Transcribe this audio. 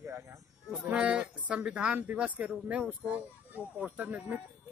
उसमें संविधान दिवस के रूप में उसको वो पोस्टर निर्मित।